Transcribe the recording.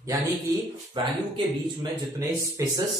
यानी कि वैल्यू के बीच में जितने स्पेसेस।